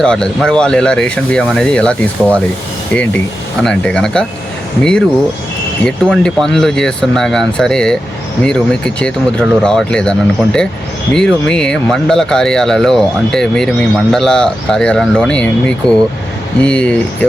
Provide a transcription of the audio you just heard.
రావట్లేదు. మరి వాళ్ళు ఎలా రేషన్ బియ్యం అనేది ఎలా తీసుకోవాలి ఏంటి అని అంటే కనుక, మీరు ఎటువంటి పనులు చేస్తున్నా కానీ సరే మీరు మీకు చేతి ముద్రలు రావట్లేదు అని అనుకుంటే మీరు మీ మండల కార్యాలయంలో, అంటే మీరు మీ మండల కార్యాలయంలోని మీకు ఈ